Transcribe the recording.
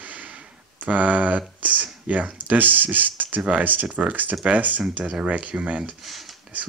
But yeah, this is the device that works the best and that I recommend. This